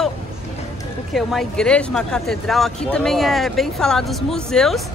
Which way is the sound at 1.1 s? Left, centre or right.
Centre.